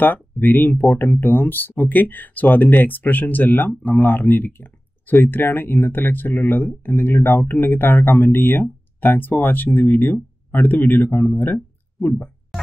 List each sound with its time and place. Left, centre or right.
0.0 s speech: left